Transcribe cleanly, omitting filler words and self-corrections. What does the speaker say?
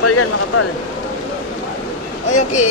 Makapal yan, makapal. Ay, okay.